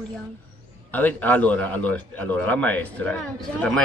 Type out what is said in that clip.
Allora, la maestra è stata maestra.